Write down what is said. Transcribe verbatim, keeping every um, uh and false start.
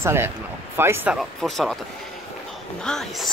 Salerno, fai sta ro- Forza Rotary. Oh, nice.